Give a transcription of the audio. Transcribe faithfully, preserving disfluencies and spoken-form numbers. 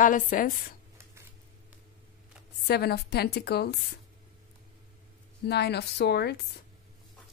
Chalices, Seven of Pentacles, Nine of Swords.